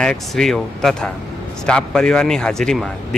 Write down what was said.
નાયકશ્રીઓ તથા સ્ટાફ પરિવારની હાજરીમાં.